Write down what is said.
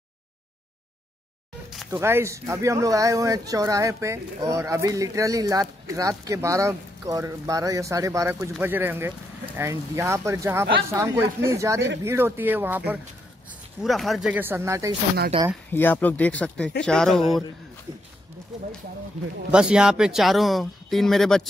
तो गाइस अभी हम लोग आए हुए हैं चौराहे पे और अभी लिटरली रात के 12 और 12 या 12:30 कुछ बज रहे होंगे। एंड यहाँ पर जहाँ पर शाम को इतनी ज़्यादा भीड़ होती है वहाँ पर पूरा हर जगह सन्नाटा ही सन्नाटा है। ये आप लोग देख सकते हैं चारों ओर। बस यहाँ पे चारों तीन मेरे बच्चे।